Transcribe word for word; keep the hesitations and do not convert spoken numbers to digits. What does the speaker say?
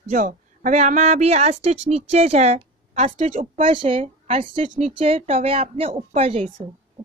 જો હવે આમાં બી આ સ્ટીચ નીચે છે, આ સ્ટીચ ઉપર છે, આ સ્ટીચ નીચે, તો હવે આપને ઉપર જઈશું.